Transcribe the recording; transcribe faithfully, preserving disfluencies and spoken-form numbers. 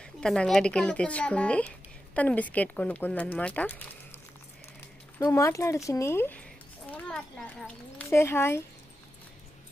తన అంగడికి వెళ్ళి తెచ్చుకుంది. తను బిస్కెట్ కొనుక్కుందనమాట. నువ్వు మాట్లాడు చిన్ని. ఏం మాట్లాడాలి? Say hi.